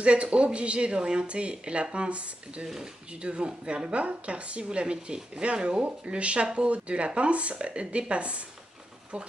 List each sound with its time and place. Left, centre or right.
0.0 s a woman's voice: right
2.6 s speech: centre
3.1 s a woman's voice: right